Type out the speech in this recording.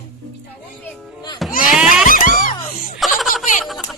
Nah. Mantap, Pit.